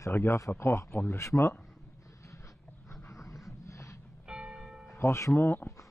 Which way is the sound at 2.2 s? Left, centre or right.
Left.